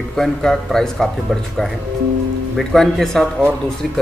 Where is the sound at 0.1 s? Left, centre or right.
Centre.